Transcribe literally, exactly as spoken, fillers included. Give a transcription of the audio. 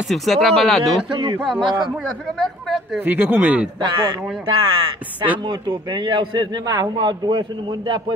Você é trabalhador. Você não põe a máscara, as mulheres ficam meio com medo dele. Fica com medo. Tá, tá, tá muito bem. E aí vocês mesmo arrumam uma doença no mundo, depois.